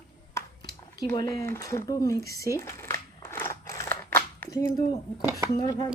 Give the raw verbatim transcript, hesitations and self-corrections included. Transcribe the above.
কি বলে ছোটো মিক্সি, কিন্তু খুব সুন্দরভাবে।